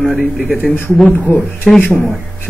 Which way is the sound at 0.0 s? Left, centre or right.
Centre.